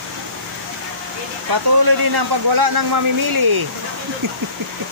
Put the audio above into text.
Patuloy din ang pagwala ng mamimili.